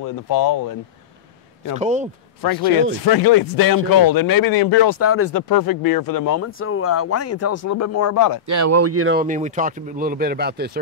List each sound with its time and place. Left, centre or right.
0.0 s speech: left
1.8 s speech: centre
3.1 s speech: left
4.8 s speech: left
5.3 s speech: left
8.5 s speech: right